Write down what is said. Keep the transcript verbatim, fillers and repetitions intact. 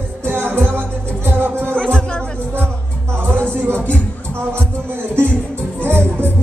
Te hablaba, te texteaba, pero no te contestaba. Ahora sigo aquí, ahogándome de ti. Hey, baby.